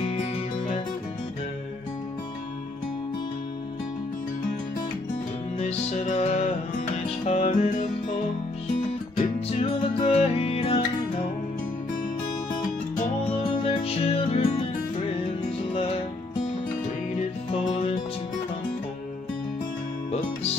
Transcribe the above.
Met them there. When they set out, they charted a course into the great unknown. All of their children and friends alike waited for them to come home. But the